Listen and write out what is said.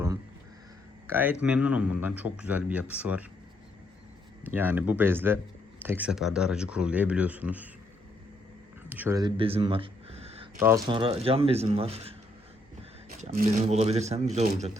Gayet memnunum bundan. Çok güzel bir yapısı var. Yani bu bezle tek seferde aracı kurulayabiliyorsunuz. Şöyle de bir bezim var. Daha sonra cam bezim var. Cam bezimi bulabilirsem güzel olacak.